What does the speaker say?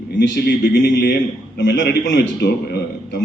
Initially பிகினிங்லேயே நம்ம எல்லாம் ready பண்ணி வச்சுட்டோம். தமிழ்.